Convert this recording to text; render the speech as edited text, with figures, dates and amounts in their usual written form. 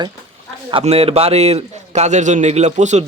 আপনার বাড়ির কাজের জন্য এগুলো প্রচুর।